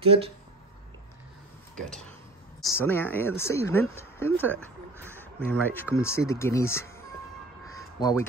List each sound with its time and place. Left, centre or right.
0.0 s speech: centre
2.6 s speech: centre
4.9 s a sound: centre
5.2 s speech: centre
7.7 s crow: centre